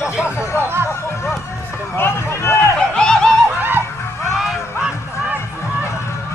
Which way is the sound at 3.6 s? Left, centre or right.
Right.